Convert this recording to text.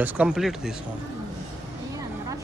Let's complete this one.